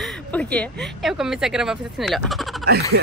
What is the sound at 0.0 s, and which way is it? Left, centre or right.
Speech, centre.